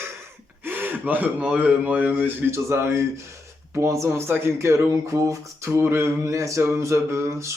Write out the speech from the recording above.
Moje myśli czasami błądzą w takim kierunku, w którym nie chciałbym, żeby.